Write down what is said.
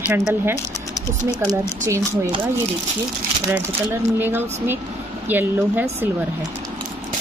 Handle है उसमें colour change होएगा। ये देखिए रेड कलर मिलेगा उसमें, येलो है, सिल्वर है।